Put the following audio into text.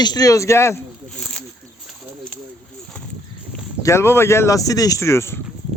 Değiştiriyoruz, gel. Gel baba gel, lastiği değiştiriyoruz.